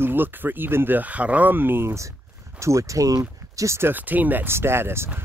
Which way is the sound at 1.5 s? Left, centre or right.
Right.